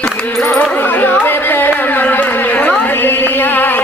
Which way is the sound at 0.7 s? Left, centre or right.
Left.